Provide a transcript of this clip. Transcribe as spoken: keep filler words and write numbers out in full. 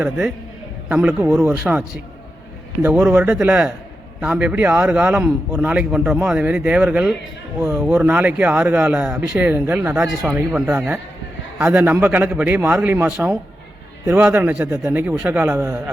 நம்மளுக்கு ஒரு வருஷம் ஆச்சு. இந்த ஒரு வருடத்தில் நாம் எப்படி ஆறு காலம் ஒரு நாளைக்கு பண்ணுறோமோ, அதேமாரி தேவர்கள் ஒரு நாளைக்கு ஆறு கால அபிஷேகங்கள் நடராஜ சுவாமிக்கு பண்ணுறாங்க. அதை நம்ம கணக்குப்படி மார்கழி மாதம் திருவாதிரை நட்சத்திரத்தன்னைக்கு உஷகால.